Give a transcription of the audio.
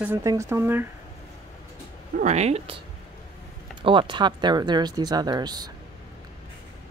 And things down there. All right. Oh, up top there's these others.